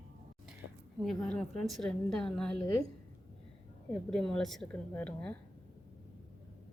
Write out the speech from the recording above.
இங்கே பாருங்கள் ஃப்ரெண்ட்ஸ், ரெண்டாம் நாள் எப்படி முளைச்சிருக்குன்னு பாருங்கள்.